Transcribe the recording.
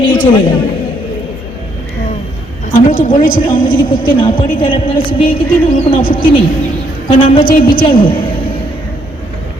নিয়ে চলে গেল। আমরা তো বলেছিলাম, আমরা যদি করতে না পারি তাহলে আপনারা সিবিআইকে দিন, আমার কোনো আপত্তি নেই, কারণ আমরা চাই বিচার হোক।